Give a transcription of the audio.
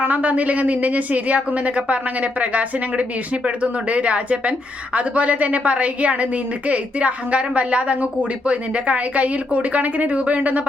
പണം തന്നില്ലെങ്കിൽ നിന്നെ ഞാൻ ശരിയാക്കുമെന്നൊക്കെ പറഞ്ഞ് അങ്ങനെ പ്രകാശൻ അങ്ങോട്ട് ഭീഷണിപ്പെടുത്തുന്നുണ്ട് രാജപ്പൻ. അതുപോലെ തന്നെ പറയുകയാണ്, നിനക്ക് ഇത്തിരി അഹങ്കാരം വല്ലാതെ അങ്ങ് കൂടിപ്പോയി, നിന്റെ കയ്യിൽ കോടിക്കണക്കിന് രൂപയുണ്ടെന്ന്.